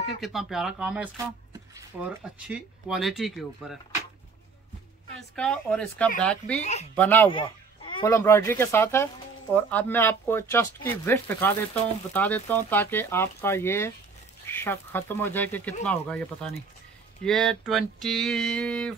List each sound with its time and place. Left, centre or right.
0.2 s speech: centre
5.3 s speech: centre
6.6 s speech: left
7.0 s speech: centre
7.2 s speech: centre